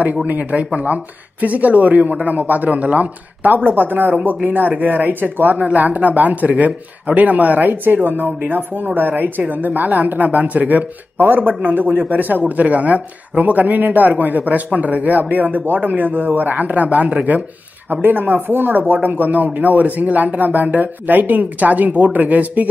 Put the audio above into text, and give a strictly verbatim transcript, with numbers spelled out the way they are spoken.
மாதிரி கூட நீங்கள் ட்ரை பண்ணலாம். ஃபிசிக்கல் ஓவர்வியூ மட்டும் நம்ம பார்த்துட்டு வந்துடலாம். டாப்பில் பார்த்தோன்னா ரொம்ப க்ளீனாக இருக்குது. ரைட் சைட் கார்னரில் ஆண்டனா பேண்ட்ஸ் இருக்குது. அப்படியே நம்ம ரைட் சைடு வந்தோம் அப்படின்னா ஃபோனோட ரைட் சைடு வந்து மேலே ஆண்டனா பேண்ட்ஸ் இருக்குது. பவர் பட்டன் வந்து கொஞ்சம் பெருசாக கொடுத்துருக்காங்க. ரொம்ப கன்வீனியண்ட்டாக இருக்கும் இதை ப்ரெஸ் பண்ணுறதுக்கு. அப்படியே வந்து பாட்டம்லேயே வந்து ஒரு ஆண்டனா பேண்ட் இருக்குது. அப்படியே நம்ம ஃபோனோட பாட்டம்க்கு வந்தோம் அப்படின்னா ஒரு single antenna band, lighting charging போட்டிருக்கு. ஸ்பீக்கர்.